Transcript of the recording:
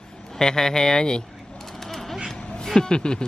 He he he cái gì?